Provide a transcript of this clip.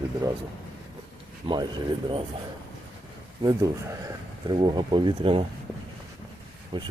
Відразу. Майже відразу. Не дуже. Тривога повітряна.